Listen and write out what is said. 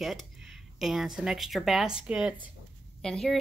Kit and some extra baskets. And here's